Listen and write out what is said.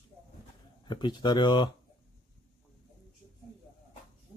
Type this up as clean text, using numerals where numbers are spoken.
해피 기다려.